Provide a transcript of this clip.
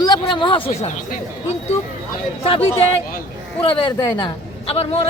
উল্লাপাড়া মহাশ্মশান, কিন্তু চাবি দেয়, পুরা বের দেয় না। আবার মরা।